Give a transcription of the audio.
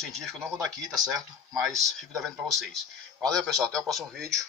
Científico eu não vou dar aqui, tá certo? Mas fico devendo para vocês. Valeu, pessoal, até o próximo vídeo.